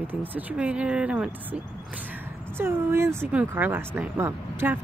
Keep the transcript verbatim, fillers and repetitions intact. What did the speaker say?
Everything's situated. I went to sleep. So we didn't sleep in the car last night. Well, Taft.